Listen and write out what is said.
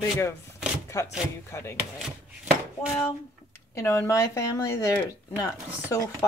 Big of cuts are you cutting? Like? Well, you know, in my family, they're not so